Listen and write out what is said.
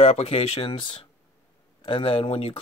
Applications, and then when you